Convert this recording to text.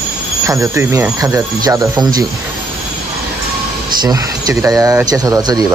看着对面，看着底下的风景。行，就给大家介绍到这里吧。